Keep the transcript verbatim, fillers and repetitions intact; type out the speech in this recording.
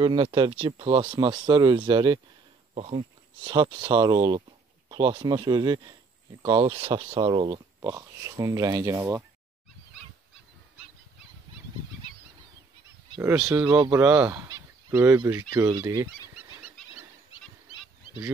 Gör nətər ki, plasmaslar özləri baxın sapsarı olub. Plasmas özü qalıb sapsarı olub. Bax, suyun rənginə bax. Görürsünüz, bax bura böyük bir göldür.